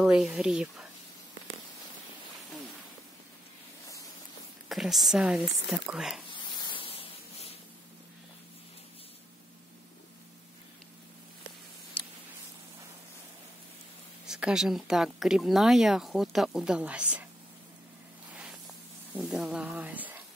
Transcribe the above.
Белый гриб. Красавец такой. Скажем так, грибная охота удалась. Удалась.